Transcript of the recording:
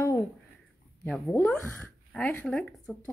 Ja, wollig eigenlijk. Dat het toch